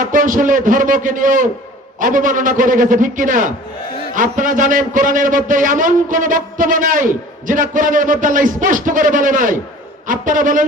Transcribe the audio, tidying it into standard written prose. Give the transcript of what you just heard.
কৌশলে ধর্মকে নিয়েও অবমাননা করে গেছে, ঠিক কিনা? আপনারা জানেন কোরআনের মধ্যে এমন কোন বক্তব্য নাই যেটা কোরআনের মধ্যে আল্লাহ স্পষ্ট করে বলে নাই। আপনারা বলেন।